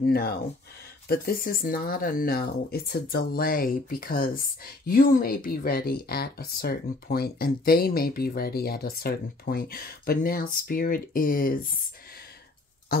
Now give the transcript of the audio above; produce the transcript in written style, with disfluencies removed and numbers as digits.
No. But this is not a no. It's a delay because you may be ready at a certain point and they may be ready at a certain point. But now Spirit is